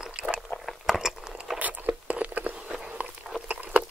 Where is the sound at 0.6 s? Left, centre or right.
Centre.